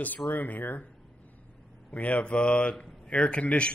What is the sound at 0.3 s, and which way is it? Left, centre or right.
Speech, left.